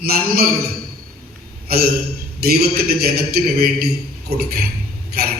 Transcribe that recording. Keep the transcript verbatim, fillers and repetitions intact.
നന്മകൾ അത് ദൈവത്തിന്റെ ജനത്തിന് വേണ്ടി കൊടുക്കാൻ. കാരണം.